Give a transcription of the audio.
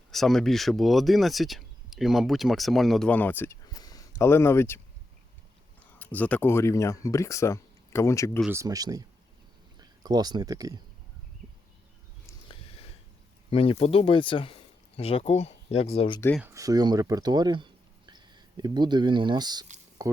Саме більше було 11 і, мабуть, максимально 12. Але навіть за такого рівня брікса кавунчик дуже смачний. Класний такий. Мені подобається. Жако, як завжди, в своєму репертуарі. І буде він у нас.